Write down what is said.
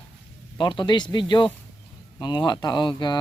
For today's video, manguha ta og